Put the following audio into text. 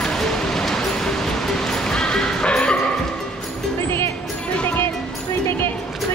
ついてけ、ついてけ、ついてけ。